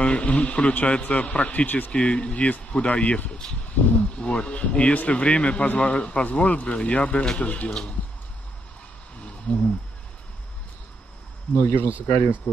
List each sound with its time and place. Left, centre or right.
0.0 s a man's voice: left
1.9 s a man's voice: left
9.5 s a man's voice: left
11.5 s speech: left